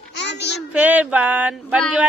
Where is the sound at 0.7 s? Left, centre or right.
Centre.